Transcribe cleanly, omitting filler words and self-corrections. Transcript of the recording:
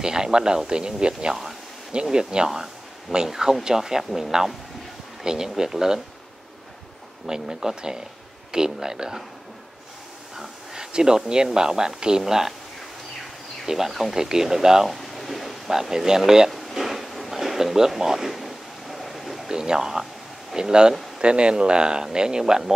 Thì hãy bắt đầu từ những việc nhỏ. Những việc nhỏ mình không cho phép mình nóng thì những việc lớn mình mới có thể kìm lại được. Đó. Chứ đột nhiên bảo bạn kìm lại thì bạn không thể kìm được đâu. Bạn phải rèn luyện từng bước một, từ nhỏ đến lớn. Thế nên là nếu như bạn